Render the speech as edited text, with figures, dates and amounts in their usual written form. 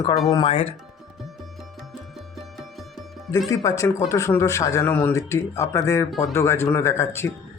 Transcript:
করাবো মায়ের। দেখতেই পাচ্ছেন কত সুন্দর সাজানো মন্দিরটি। আপনাদের পদ্ম গাছগুলো দেখাচ্ছি।